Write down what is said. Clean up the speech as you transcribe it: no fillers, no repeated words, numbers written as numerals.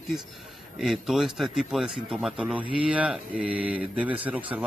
Todo este tipo de sintomatología debe ser observada.